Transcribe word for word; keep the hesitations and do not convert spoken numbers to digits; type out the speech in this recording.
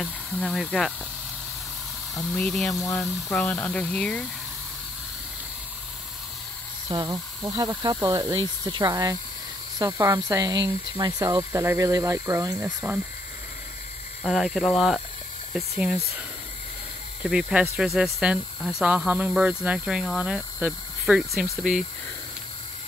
And then we've got a medium one growing under here. So we'll have a couple at least to try. So far I'm saying to myself that I really like growing this one. I like it a lot. It seems to be pest resistant. I saw hummingbirds nectaring on it. The fruit seems to be